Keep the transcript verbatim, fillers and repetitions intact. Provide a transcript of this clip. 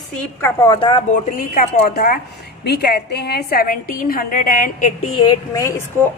सीप का पौधा, बोटली का पौधा भी कहते हैं। Seventeen hundred and eighty eight में इसको।